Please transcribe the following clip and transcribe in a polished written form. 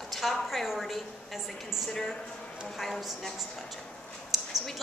A top priority as they consider Ohio's next budget. So we'd